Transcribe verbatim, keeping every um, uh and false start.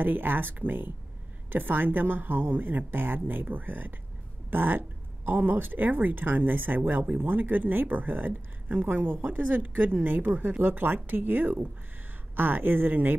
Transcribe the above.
Ask me to find them a home in a bad neighborhood. But almost every time they say, well, we want a good neighborhood, I'm going, well, what does a good neighborhood look like to you? Uh, is it a neighborhood?